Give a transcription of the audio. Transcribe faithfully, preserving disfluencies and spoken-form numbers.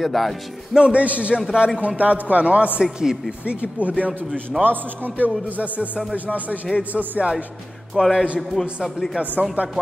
Não deixe de entrar em contato com a nossa equipe. Fique por dentro dos nossos conteúdos acessando as nossas redes sociais. Colégio e Curso Aplicação Taquara.